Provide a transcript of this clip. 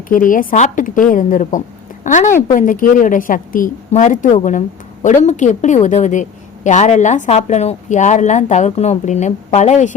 கீரையை சாப்பிட்டுக்கிட்டே இருந்திருப்போம். ஆனால் இப்போ இந்த கீரையோட சக்தி, மருத்துவ குணம், உடம்புக்கு எப்படி உதவுது, யாரெல்லாம் சாப்பிடணும், யாரெல்லாம் தவிர்க்கணும் அப்படின்னு பல விஷயம்.